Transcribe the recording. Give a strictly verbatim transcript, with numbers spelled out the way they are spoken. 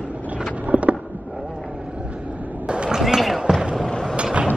Damn.